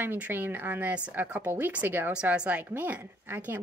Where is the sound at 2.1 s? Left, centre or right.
Centre; by 3.6 s right.